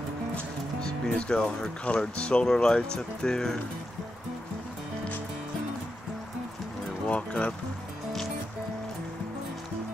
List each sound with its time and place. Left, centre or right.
0.7 s speech: centre
7.1 s music: left